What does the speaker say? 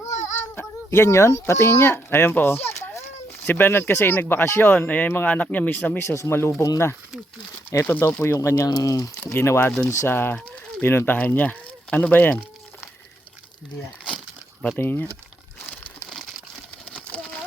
Yan yon, patingin niya. Ayan po, oh. Si Bernard kasi ay nagbakasyon. Ayan yung mga anak niya, miss na miss, oh, sumalubong na. Ito daw po yung kanyang ginawa doon sa pinuntahan niya. Ano ba yan? Biya. Patingin niya.